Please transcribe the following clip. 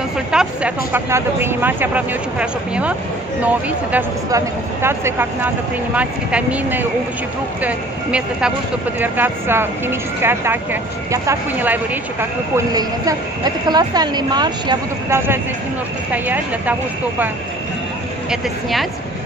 Консультации о том, как надо принимать, я, правда, не очень хорошо поняла, но, видите, даже бесплатные консультации, как надо принимать витамины, овощи, фрукты, вместо того, чтобы подвергаться химической атаке. Я так поняла его речи, как вы поняли, я не знаю. Это колоссальный марш, я буду продолжать здесь немножко стоять для того, чтобы это снять.